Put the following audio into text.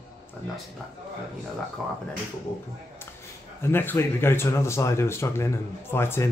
And that's that. You know, that can't happen at any football club. And next week we go to another side who are struggling and fighting.